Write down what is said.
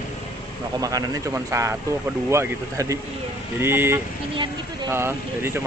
Toko makanannya cuma satu apa dua gitu tadi. Iya. Jadi Minian gitu deh. Jadi cuma.